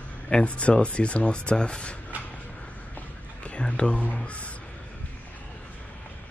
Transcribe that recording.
And still seasonal stuff. Candles.